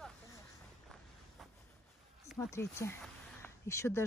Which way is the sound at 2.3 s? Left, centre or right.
Centre.